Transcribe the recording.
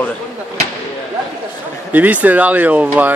I vi ste dali.